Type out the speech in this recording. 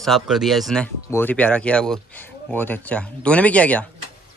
साफ कर दिया इसने, बहुत ही प्यारा किया, वो बहुत अच्छा। तूने भी किया क्या?